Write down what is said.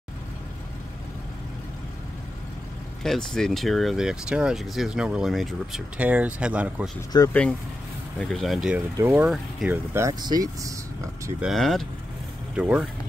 Okay, this is the interior of the Xterra. As you can see, there's no really major rips or tears. Headline, of course, is drooping. That gives an idea of the door. Here are the back seats. Not too bad. Door.